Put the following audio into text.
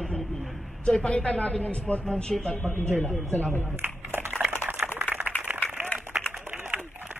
Pilipino. So ipakita natin yung sportsmanship at mag-enjoy lang. Salamat.